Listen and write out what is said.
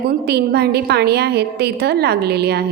एकूण 3 भांडी पाणी आहेत ते इथं लागलेली आहे.